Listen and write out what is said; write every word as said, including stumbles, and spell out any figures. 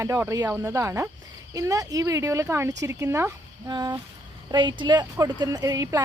Order ചെയ്യാവുന്നതാണ്. ഇന്ന് ഈ വീഡിയോയിൽ കാണിച്ചിരിക്കുന്ന റേറ്റിൽ കൊടുക്കുന്ന ഈ പ്ലാന്റ്.